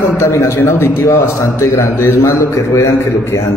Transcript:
Contaminación auditiva bastante grande, es más lo que ruedan que lo que andan.